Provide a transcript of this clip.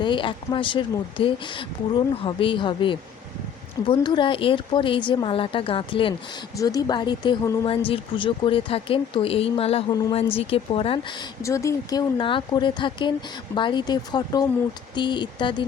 দেয়, এক মাসের মধ্যে পূরণ হবেই হবে। বন্ধুরা, এরপর এই যে মালাটা গাঁথলেন, যদি বাড়িতে হনুমানজির পুজো করে থাকেন তো এই মালা হনুমানজিকে পরান। যদি কেউ না করে থাকেন, বাড়িতে ফটো, মূর্তি ইত্যাদি।